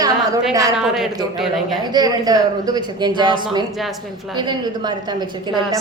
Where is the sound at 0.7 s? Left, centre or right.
Centre.